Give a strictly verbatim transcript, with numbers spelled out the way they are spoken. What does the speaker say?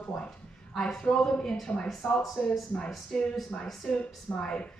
Point. I throw them into my salsas, my stews, my soups, my